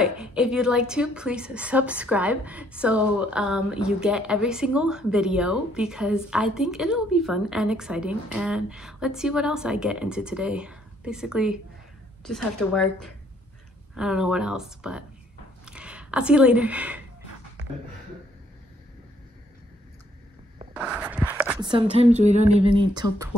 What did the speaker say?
If you'd like to, please subscribe so you get every single video, because I think it'll be fun and exciting. And let's see what else I get into today. Basically, just have to work. I don't know what else, but I'll see you later. Sometimes we don't even eat till 12.